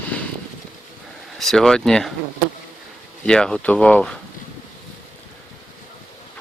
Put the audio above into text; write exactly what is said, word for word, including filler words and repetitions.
Сьогодні я готував.